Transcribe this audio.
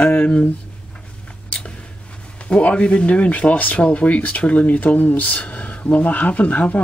What have you been doing for the last 12 weeks, twiddling your thumbs? Well, I haven't, have I?